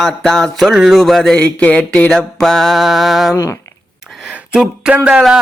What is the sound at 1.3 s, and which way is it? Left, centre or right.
Mantra, centre.